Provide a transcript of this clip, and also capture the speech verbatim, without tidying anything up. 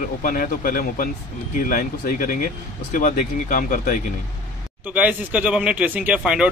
Open है तो पहले हम ओपन की लाइन को सही करेंगे, उसके बाद देखेंगे काम करता है कि नहीं। तो गाइस इसका जब हमने ट्रेसिंग किया, फाइंड आउट।